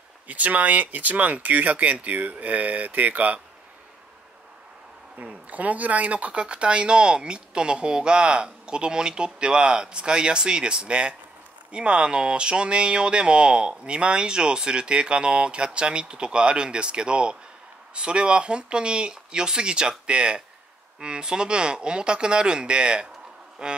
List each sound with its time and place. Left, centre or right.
0.3 s speech: right
5.1 s speech: right